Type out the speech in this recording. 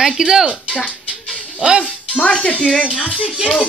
Akido. Of. Marte pire.